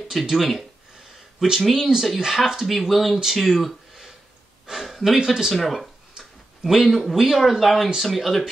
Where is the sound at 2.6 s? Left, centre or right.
Centre.